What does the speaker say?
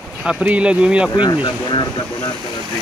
Aprile 2015. Bonarda, Bonarda, Bonarda.